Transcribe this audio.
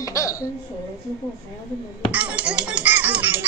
分手了之后还要这么念念不忘。